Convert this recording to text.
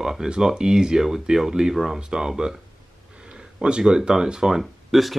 Up, and it's a lot easier with the old lever arm style, but once you've got it done, it's fine. This